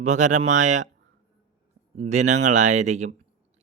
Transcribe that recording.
ശുഭകരമായ ദിനങ്ങളായിരിക്കും.